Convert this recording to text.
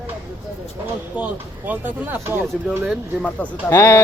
পল পল পল না পল। ছবিটা হলেন যে মারতাছে। হ্যাঁ।